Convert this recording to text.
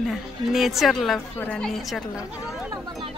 Nature love, पूरा nature love.